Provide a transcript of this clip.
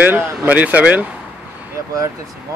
María Isabel. Ella puede darte el Simón.